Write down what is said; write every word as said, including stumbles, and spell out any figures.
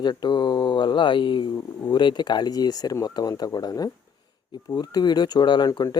Project వల్ల ఈ ఊరైతే ఖాళీ చేసేసారు మొత్తం అంతా కూడా. ఈ పూర్తి వీడియో చూడాలనుకుంటే.